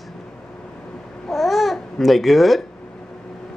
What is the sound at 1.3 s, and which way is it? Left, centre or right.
Babbling, centre.